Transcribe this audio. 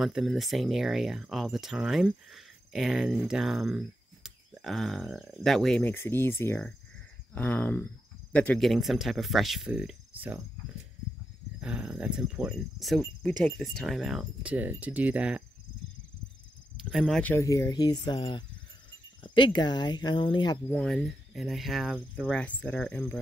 Want them in the same area all the time. And that way it makes it easier that they're getting some type of fresh food. So that's important. So we take this time out to do that. My macho here, he's a big guy. I only have one, and I have the rest that are